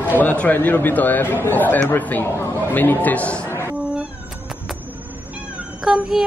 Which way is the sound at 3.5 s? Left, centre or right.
Left.